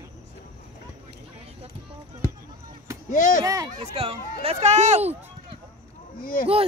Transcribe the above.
Yes. Let's go. Let's go. Yeah. Go.